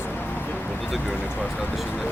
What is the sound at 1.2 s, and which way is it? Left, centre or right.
Speech, left.